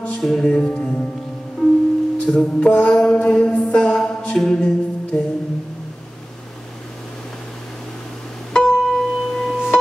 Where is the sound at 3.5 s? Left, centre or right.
Left.